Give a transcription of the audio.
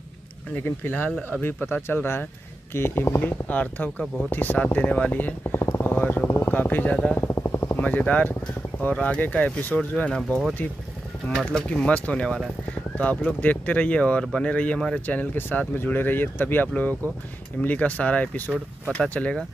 लेकिन फ़िलहाल अभी पता चल रहा है कि इमली आर्थव का बहुत ही साथ देने वाली है और वो काफ़ी ज़्यादा मज़ेदार और आगे का एपिसोड जो है ना बहुत ही मतलब कि मस्त होने वाला है। तो आप लोग देखते रहिए और बने रहिए हमारे चैनल के साथ में, जुड़े रहिए, तभी आप लोगों को इमली का सारा एपिसोड पता चलेगा।